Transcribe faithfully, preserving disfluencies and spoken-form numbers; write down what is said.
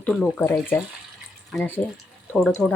To low करायचा आहे आणि असे थोडं थोडं.